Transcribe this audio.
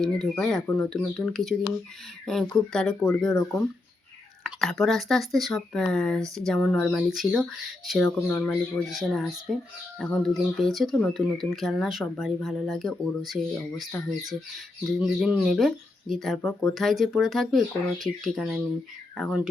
দিনই ঢোকাই। এখন নতুন নতুন কিছুদিন খুব তারা করবে ওরকম, তারপর আস্তে আস্তে সব যেমন নর্মালি ছিল সেরকম নর্মালি পজিশানে আসবে। এখন দুদিন পেয়েছে তো নতুন নতুন খেলনা সববারই ভালো লাগে, ওরও সেই অবস্থা হয়েছে। দুদিন দুদিন নেবে, দিয়ে তারপর কোথায় যে পড়ে থাকবে কোনো ঠিক ঠিকানা নেই। এখন।